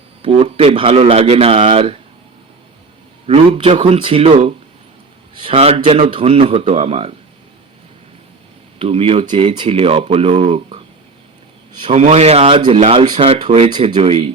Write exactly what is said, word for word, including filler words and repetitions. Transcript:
পরতে ভালো লাগে না আর। রূপ যখন ছিল, শার্ট যেন ধন্য হতো আমার। তুমিও চেয়েছিলে অপলোক, সময়ে আজ লাল শার্ট হয়েছে জয়ী।